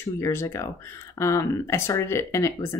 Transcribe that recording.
2 years ago. I started it and it was in